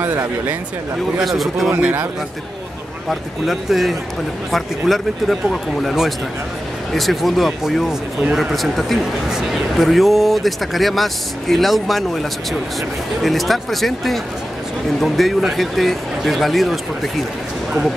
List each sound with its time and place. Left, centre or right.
0.0 s speech: right
1.1 s a man's voice: centre
1.7 s speech: right
3.1 s a man's voice: centre